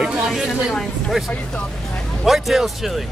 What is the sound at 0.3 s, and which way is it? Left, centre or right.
Speech, centre.